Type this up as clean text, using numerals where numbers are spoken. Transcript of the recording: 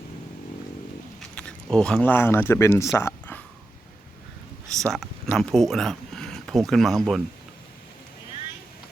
โอ้ข้างล่างนะจะเป็นสระ น้ำพุนะครับพุ่งขึ้นมาข้างบน